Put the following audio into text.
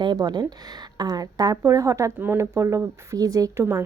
বলেন। আর তারপরে হঠাৎ মনে পড়লো ফ্রিজে একটু মাংস।